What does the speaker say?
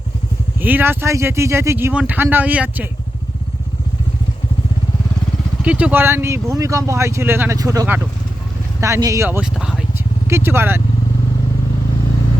এই রাস্তায় যেতে যেতে জীবন ঠান্ডা হয়ে যাচ্ছে। কিচ্ছু করার নেই, ভূমিকম্প হয়েছিল এখানে ছোটোখাটো, তা নিয়ে এই অবস্থা হয়েছে, কিচ্ছু করার নেই।